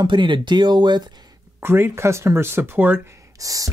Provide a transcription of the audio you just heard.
Company to deal with, great customer support.